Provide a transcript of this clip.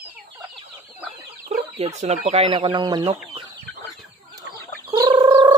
Yan, so nagpakain ako ng manok.